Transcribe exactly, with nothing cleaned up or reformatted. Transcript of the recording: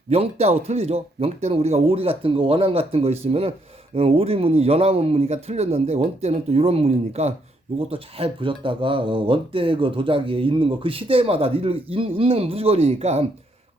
명대하고 틀리죠. 명대는 우리가 오리 같은 거, 원앙 같은 거 있으면은 어, 오리 무늬, 연화문 무늬가 틀렸는데 원대는 또 이런 무늬니까 요것도 잘 보셨다가 어, 원대 그 도자기에 있는 거 그 시대마다 있는 물건이니까.